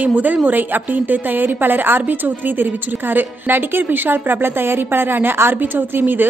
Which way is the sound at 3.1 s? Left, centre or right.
Right.